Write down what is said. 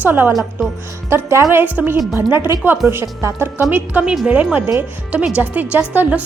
सोलावा लागतो. तर त्यावेळेस तुम्ही ही भन्नाट ट्रिक वापरू शकता. तर कमीत कमी वेळेमध्ये तुम्ही जास्तीत जास्त लसूण.